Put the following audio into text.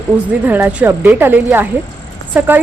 उजनी धरणाची अपडेट आलेली आहे. सकाळी.